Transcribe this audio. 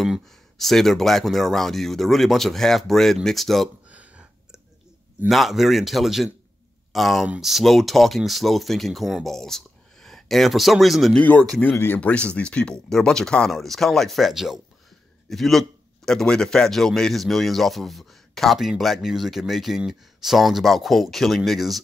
Say they're black when they're around you. They're really a bunch of half-bred, mixed up, not very intelligent, slow talking, slow thinking cornballs. And for some reason, the New York community embraces these people. They're a bunch of con artists, kind of like Fat Joe. If you look at the way that Fat Joe made his millions off of copying black music and making songs about, quote, killing niggas.